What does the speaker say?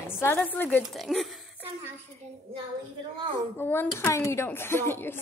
That is the good thing. Somehow she didn't. No, leave it alone. The one time you don't cut it yourself.